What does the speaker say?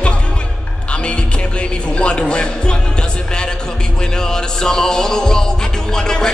I mean, you can't blame me for wondering. Doesn't matter, could be winter or the summer. On the road, we do One Direction.